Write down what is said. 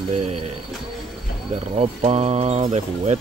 De ropa, de juguetes.